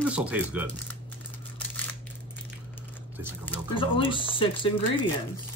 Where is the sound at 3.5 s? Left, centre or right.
Centre.